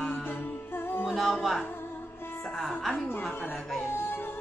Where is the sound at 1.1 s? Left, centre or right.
Centre.